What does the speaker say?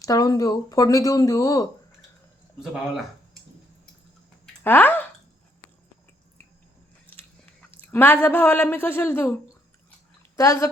तळून देऊ, फोडणी देऊन देऊ. तुझ्या भावाला. हा, माझ्या भावाला मी कशाला देऊ? त्याचं.